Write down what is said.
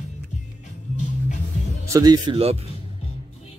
Så det er fyldt op.